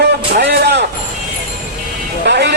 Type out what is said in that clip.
ভাইয়েরা।